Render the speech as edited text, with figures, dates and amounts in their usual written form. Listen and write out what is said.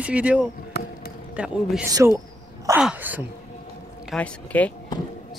Video. That will be so awesome, guys. Okay.